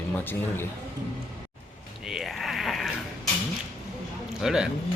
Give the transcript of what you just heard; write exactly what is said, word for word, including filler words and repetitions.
입맛 찍는 게. 이야. 음? 그래.